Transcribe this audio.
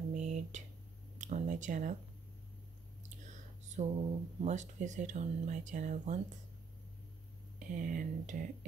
Made on my channel, so must visit on my channel once. And.